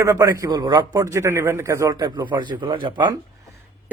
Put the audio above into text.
ব্যাপারে কি বলবো, রকপোর্ট যেটা নেবেন, casual type loafer যেগুলো জাপান।